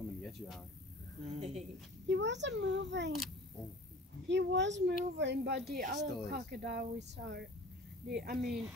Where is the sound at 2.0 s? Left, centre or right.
Right.